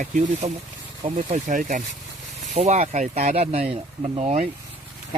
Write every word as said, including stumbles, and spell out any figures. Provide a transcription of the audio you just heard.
คิ้วนี่เขาเขาไม่ค่อยใช้กัน เพราะว่าไข่ตาด้านในน่ะมันน้อย